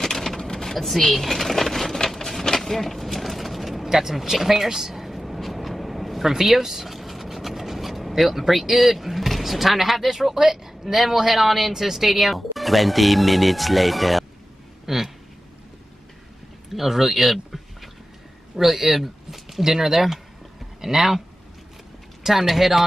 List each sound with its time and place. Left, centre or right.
0.0 s a sound: centre
0.7 s speech: centre
2.0 s vehicle: centre
3.9 s speech: centre
4.6 s a sound: centre
6.3 s speech: centre
14.9 s speech: centre
16.7 s speech: centre
18.6 s speech: centre
22.2 s speech: centre